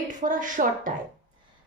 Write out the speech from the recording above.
For a short time.